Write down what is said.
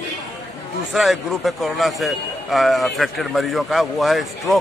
दूसरा एक ग्रुप है कोरोना से अफेक्टेड मरीजों का, वो है स्ट्रोक।